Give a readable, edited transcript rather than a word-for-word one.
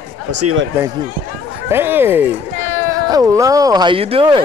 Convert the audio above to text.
We'll see you later. Thank you. Hey. Hello. How you doing?